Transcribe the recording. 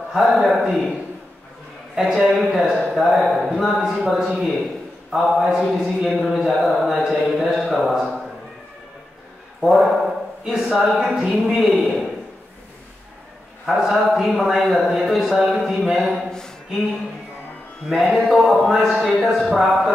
हर व्यक्ति HIV test direct बिना किसी पर्ची के आप ICTC केंद्र में जाकर अपना HIV test करवा सकते हैं। और इस साल की थीम भी यही है, हर साल थीम बनाई जाती है, तो इस साल की थीम है कि मैंने तो अपना स्टेटस प्राप्त।